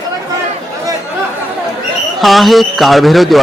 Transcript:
हा आहे काळभैरव.